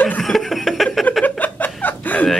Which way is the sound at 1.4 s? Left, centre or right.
Left.